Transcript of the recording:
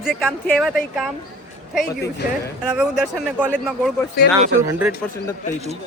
જે કામથી આવ્યા હતા એ કામ થઈ ગયું છે અને હવે હું દર્શનને કોલેજમાં ગોળ ગોળ ફેરવું છું. 100% જ થઈ તું.